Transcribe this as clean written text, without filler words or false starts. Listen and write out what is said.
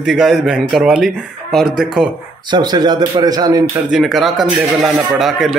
थी गाइस भयंकर वाली। और देखो सबसे ज्यादा परेशान इन सर जी ने करा, कंधे पे लाना पड़ा अकेले।